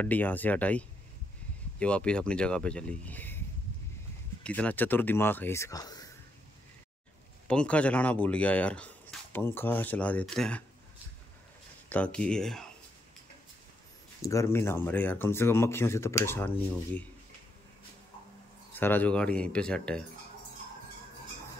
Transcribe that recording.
गाड़ी यहाँ से हटाई, ये वापस अपनी जगह पे चली गई। कितना चतुर दिमाग है इसका। पंखा चलाना भूल गया यार, पंखा चला देते हैं ताकि ये गर्मी ना मरे यार, कम से कम मक्खियों से तो परेशान नहीं होगी। सारा जुगाड़ यहीं पे सेट है।